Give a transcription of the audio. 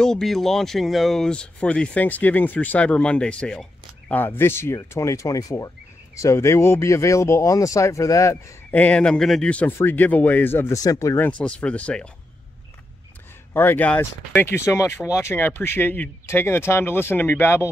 We'll be launching those for the Thanksgiving through Cyber Monday sale this year, 2024. So they will be available on the site for that. And I'm going to do some free giveaways of the Simply Rinseless for the sale. All right, guys, thank you so much for watching. I appreciate you taking the time to listen to me babble.